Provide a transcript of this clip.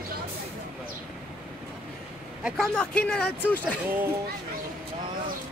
Da kommen noch Kinder dazu. Hallo, schönen guten Tag.